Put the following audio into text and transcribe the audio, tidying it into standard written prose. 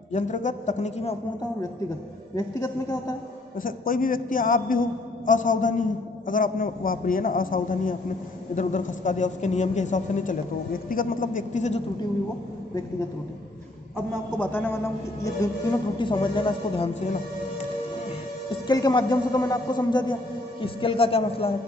यंत्रगत, तकनीकी में अपूर्णता और व्यक्तिगत। व्यक्तिगत में क्या होता है, जैसे कोई भी व्यक्ति, आप भी हो, असावधानी अगर आपने वापरी है ना, असावधानी आपने इधर उधर खसका दिया, उसके नियम के हिसाब से नहीं चले, तो व्यक्तिगत मतलब व्यक्ति से जो त्रुटि हुई वो व्यक्तिगत त्रुटि। अब मैं आपको बताने वाला हूँ कि ये तीनों त्रुटि समझ लेना इसको ध्यान से, है ना। स्केल के माध्यम से तो मैंने आपको समझा दिया कि स्केल का क्या मसला है।